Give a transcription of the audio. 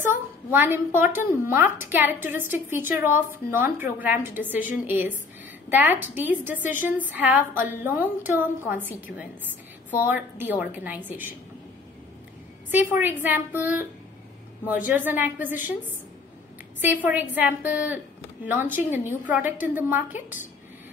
So, one important marked characteristic feature of non-programmed decision is that these decisions have a long-term consequence for the organization. Say for example, mergers and acquisitions. Say for example, launching a new product in the market.